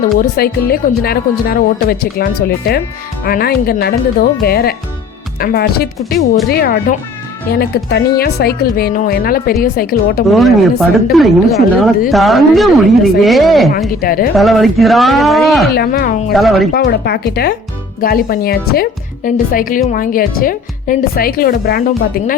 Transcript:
அந்த ஒரு சைக்கிள்லேயே கொஞ்ச நேரம் கொஞ்ச நேரம் ஓட்ட வச்சுக்கலாம்னு சொல்லிட்டு. ஆனால் இங்கே நடந்ததோ வேற. நம்ம ஹர்ஷித் குட்டி ஒரே ஆட்டம், எனக்கு தனியாக சைக்கிள் வேணும், என்னால் பெரிய சைக்கிள் ஓட்ட முடியாதுன்னு சண்டை போட்டு அழுது தாங்க முடியலையே. வாங்கிட்டாரு. தலை வலிக்குதுடா. வழியே இல்லாமல் அவங்க அப்பாவோட பாக்கெட்டை காலி பண்ணியாச்சு. ரெண்டு சைக்கிளையும் வாங்கியாச்சு. ரெண்டு சைக்கிளோட பிராண்டும் பார்த்தீங்கன்னா.